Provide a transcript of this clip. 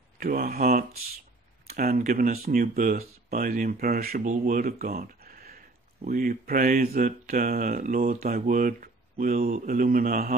To our hearts and given us new birth by the imperishable Word of God. We pray that, Lord, thy Word will illumine our hearts.